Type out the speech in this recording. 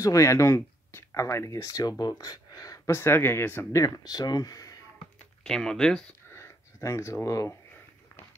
Usually I like to get steel books, but still I gotta get something different. So came with this. So I think it's a little.